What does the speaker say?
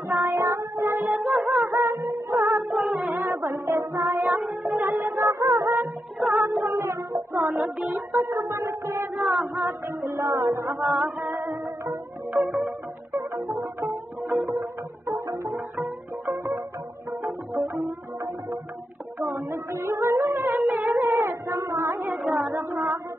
साया चल रहा है साथ में, बन के साया चल रहा है साथ में, कौन दीपक बन के राह दिखला रहा है। कौन जीवन में मेरे समाये जा रहा है।